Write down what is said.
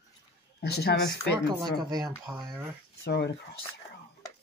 I should have a fit and like a vampire. Throw it across the room.